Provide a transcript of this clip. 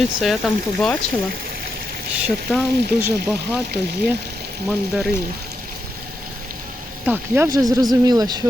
Дивіться, я там побачила, що там дуже багато є мандаринів. Так, я вже зрозуміла, що